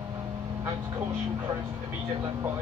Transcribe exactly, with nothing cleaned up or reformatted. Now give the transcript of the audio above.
And caution crest, immediate left five.